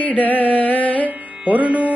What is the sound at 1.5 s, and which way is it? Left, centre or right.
Music, right.